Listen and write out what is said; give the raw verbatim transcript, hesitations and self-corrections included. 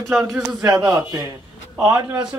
Largest से ज़्यादा आते हैं। आज वैसे।